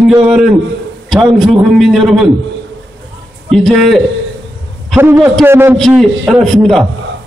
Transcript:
존경하는 장수군민 여러분, 이제 하루밖에 남지 않았습니다.